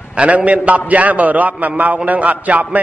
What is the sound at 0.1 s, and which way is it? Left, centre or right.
A man's voice, right.